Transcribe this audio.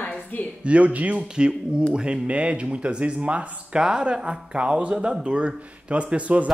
Mais, Gui? E eu digo que o remédio muitas vezes mascara a causa da dor. Então as pessoas